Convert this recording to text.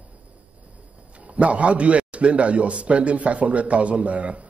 Now, how do you explain that you're spending 500,000 naira?